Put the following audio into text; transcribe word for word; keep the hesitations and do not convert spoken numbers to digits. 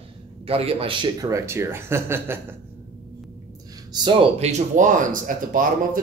Got to get my shit correct here. So, Page of Wands at the bottom of the